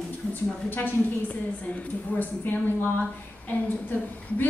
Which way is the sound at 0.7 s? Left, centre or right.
Left.